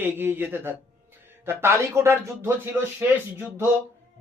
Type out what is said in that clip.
এগিয়ে যেতে থাকে। তা তালিকোটার যুদ্ধ ছিল শেষ যুদ্ধ।